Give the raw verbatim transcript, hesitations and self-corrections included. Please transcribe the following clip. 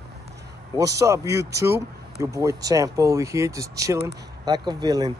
What's up, YouTube? Your boy Champ over here, just chilling like a villain.